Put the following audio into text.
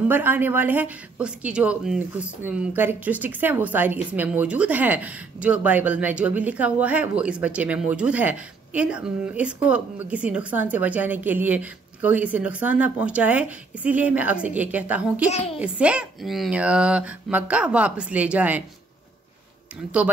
आने वाले हैं, उसकी जो कैरेक्टरिस्टिक्स हैं वो सारी इसमें मौजूद है। जो बाइबल में जो भी लिखा हुआ है वो इस बच्चे में मौजूद है। इसको किसी नुकसान से बचाने के लिए कोई इसे नुकसान ना पहुंचाए, इसीलिए मैं आपसे ये कहता हूँ कि इसे मक्का वापस ले जाएं। तो।